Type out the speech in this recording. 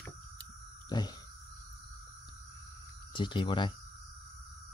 Đây, chỉ chì vào đây.